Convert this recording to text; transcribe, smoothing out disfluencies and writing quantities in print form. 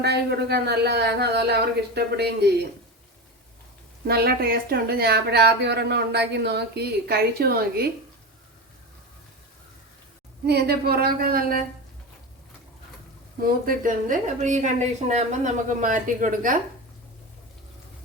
ഉണ്ടാക്കി കൊടുക്കാൻ നല്ലതാണ്. അതുപോലെ അവർക്ക് ഇഷ്ടപ്പെടുകയും ചെയ്യും. നല്ല ടേസ്റ്റ് ഉണ്ട്. ഞാൻ അപ്പോഴാദ്യം ഒരെണ്ണം ഉണ്ടാക്കി നോക്കി, കഴിച്ചു നോക്കി. ഇനി ഇതിന്റെ പുറമൊക്കെ നല്ല മൂത്തിട്ടുണ്ട്. അപ്പോൾ ഈ കണ്ടീഷൻ ആകുമ്പോൾ നമുക്ക് മാറ്റി കൊടുക്കാം.